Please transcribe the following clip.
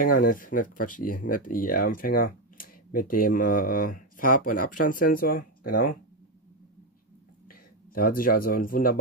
Nicht Quatsch, nicht IR-Empfänger, mit dem Farb- und Abstandssensor, genau. Da hat sich also ein wunderbar.